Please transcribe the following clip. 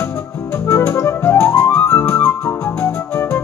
(no speech)